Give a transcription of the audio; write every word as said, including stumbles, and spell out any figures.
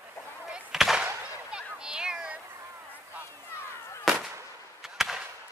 Air.